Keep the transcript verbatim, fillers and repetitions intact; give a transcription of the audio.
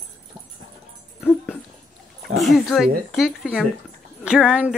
She's like, Dixie, I'm trying to.